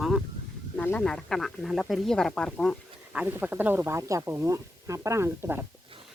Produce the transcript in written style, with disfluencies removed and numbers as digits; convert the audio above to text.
நல்லா நடக்கலாம். நல்லா பெரிய வரப்பாக இருக்கும். அதுக்கு பக்கத்தில் ஒரு வாய்க்கா போகும். அப்புறம் அங்கிட்டு வரப்பு.